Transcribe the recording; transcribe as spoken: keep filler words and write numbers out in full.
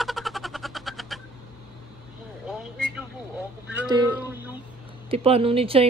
Oo, ito buo ko Ti, ti paano ni Chay?